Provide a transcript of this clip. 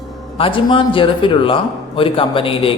Ajman ജെറഫിലുള്ള ഒരു കമ്പനിയിലേക്ക്.